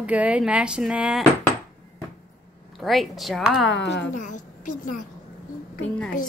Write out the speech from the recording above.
Good, mashing that. Great job. Be nice, be nice. Be nice.